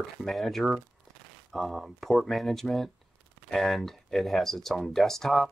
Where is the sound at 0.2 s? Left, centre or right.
Centre.